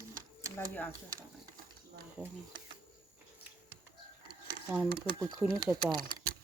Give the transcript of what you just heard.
เราอยู่เอาเสื้อต่อ หอยมันคือไปขึ้นใช่จ้ะ